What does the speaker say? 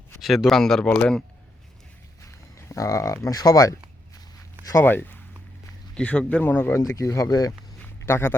সে দোকানদার বলেন, আর মানে সবাই সবাই কৃষকদের মনে করেন যে কীভাবে টাকা।